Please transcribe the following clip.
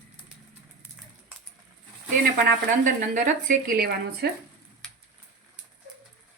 તેને પણ આપણે અંદર ને અંદર જ શેકી લેવાનું છે.